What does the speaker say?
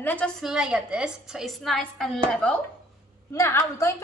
Let's just layer this so it's nice and level. Now we're going to